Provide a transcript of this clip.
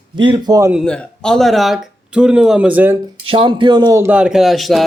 1 puanını alarak turnuvamızın şampiyonu oldu arkadaşlar.